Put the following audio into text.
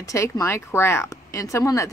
Take my crap. And someone that